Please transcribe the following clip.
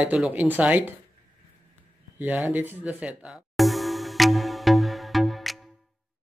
To look inside. Yan, this is the setup.